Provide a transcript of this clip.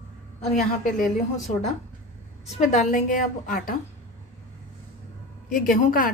और यहाँ पे ले ली हूँ सोडा। इसमें डाल लेंगे अब आटा। ये गेहूं का।